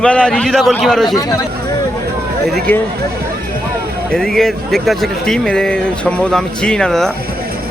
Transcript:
দাদা রিজুদা গোলকিপার রয়েছে। এদিকে এদিকে দেখতে পাচ্ছি একটা টিম, এদের সম্ভবত আমি চিনি না দাদা।